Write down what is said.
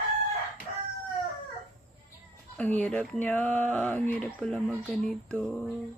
Ang hirap niya. Ang hirap pala magganito.